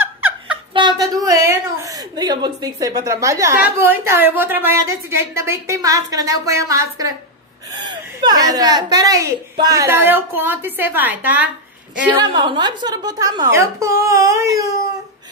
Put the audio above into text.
Flávia, tá doendo. Daqui a pouco você tem que sair pra trabalhar. Tá bom, então. Eu vou trabalhar desse jeito. Ainda bem que tem máscara, né? Eu ponho a máscara. Para. Peraí. Para. Então eu conto e você vai, tá? Tira a mão. Não é pra senhora botar a mão. Eu ponho.